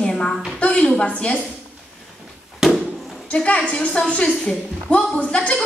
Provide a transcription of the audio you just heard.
Nie ma. To ilu was jest? Czekajcie, już są wszyscy. Łobuz, dlaczego